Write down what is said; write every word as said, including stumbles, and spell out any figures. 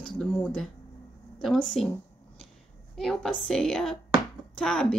Tudo muda. Então, assim, eu passei a, sabe?